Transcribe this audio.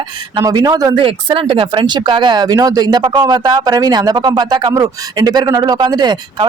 நம்ம வினோத் வந்து எக்ஸலண்ட்டுங்க ஃப்ரெண்ட்ஷிப்காக. வினோத் இந்த பக்கம் பார்த்தா பிரவீன், அந்த பக்கம் பார்த்தா கம்ரு, ரெண்டு பேருக்கும் நடுவில் உட்காந்துட்டு.